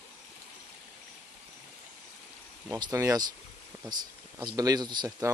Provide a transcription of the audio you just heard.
Mostrando aí as belezas do sertão.